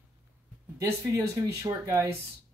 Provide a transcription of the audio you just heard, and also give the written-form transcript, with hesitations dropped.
This video is going to be short, guys.